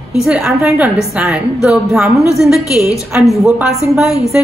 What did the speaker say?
He said, I'm trying to understand. The Brahmin was in the cage and you were passing by. He said,